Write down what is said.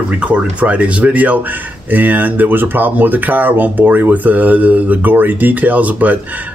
Recorded Friday's video, and there was a problem with the car. Won't bore you with the gory details, but